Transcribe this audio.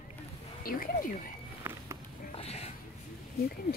You can do it. You can